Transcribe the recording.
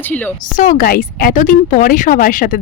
ছিল। So guys, এতদিন পরে সবার সাথে।